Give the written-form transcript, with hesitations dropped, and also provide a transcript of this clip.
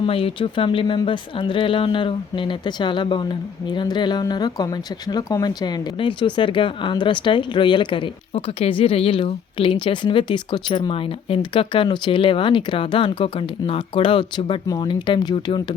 మా YouTube family members అందరూ ఎలా ఉన్నారు? నేనైతే చాలా బాగున్నాను. మీరందరూ ఎలా ఉన్నారో కామెంట్ సెక్షన్లో కామెంట్ చేయండి. నేను చూసారుగా ఆంధ్ర స్టైల్ రొయ్యల కర్రీ. 1 కేజీ రొయ్యలు క్లీన్ చేసినవే తీసుకొచ్చారు మా ఆయన. ఎందుకక్క నువ్వు చేయలేవా, నీకు రాదా అనుకోకండి, నాకు కూడా వచ్చు. But morning time duty ఉంటుంది.